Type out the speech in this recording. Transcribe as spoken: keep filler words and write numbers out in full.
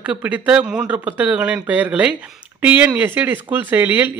பிடித்த மூன்று புத்தகங்களின் பெயர்களை டிஎன்எஸ்ஏடி ஸ்கூல் செயலியில்.